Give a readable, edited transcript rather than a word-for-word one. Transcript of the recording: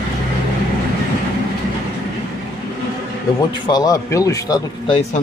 Eu vou te falar, pelo estado que tá esse